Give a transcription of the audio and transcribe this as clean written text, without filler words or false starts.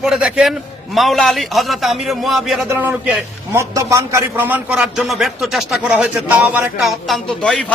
পরে দেখেন মাওলা আলী হযরত আমির মুআবিয়া রাদিয়াল্লাহু আনহুকে মদ্যপানকারী প্রমাণ করার জন্য ব্যর্থ চেষ্টা করা হয়েছে, তাও আবার একটা অত্যন্ত দয়ীফ।